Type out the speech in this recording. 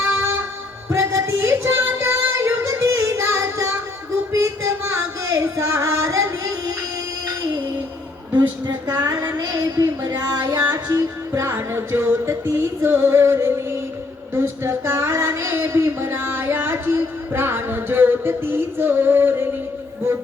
प्रगतीच्या त्या युगदिनाच्या गुपित मागे सारली. दुष्ट काळाने भीमरायाची प्राणज्योत ती चोरली. दुष्ट काळाने भीमरायाची प्राणज्योत ती चोरली.